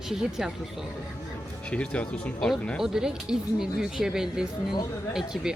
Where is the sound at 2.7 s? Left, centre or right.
Centre.